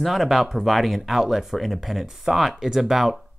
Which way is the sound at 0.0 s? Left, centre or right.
Centre.